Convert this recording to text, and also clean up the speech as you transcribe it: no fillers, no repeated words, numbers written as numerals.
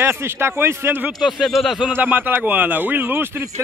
Essa está conhecendo, viu, torcedor da zona da Mata Alagoana, o ilustre